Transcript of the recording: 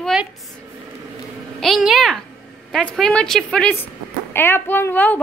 And yeah, that's pretty much it for this airborne robot.